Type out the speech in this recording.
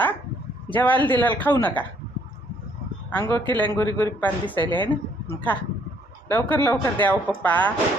जेवायला दिल्याला खाऊ नका. आंघोळ केल्या, गोरी गोरी पान दिसायले आहे ना. खा लवकर लवकर द्या हो पप्पा.